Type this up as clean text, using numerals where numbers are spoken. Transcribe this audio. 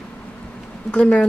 Glimmer on